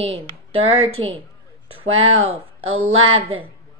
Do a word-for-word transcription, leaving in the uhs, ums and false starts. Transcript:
Thirteen, twelve, eleven.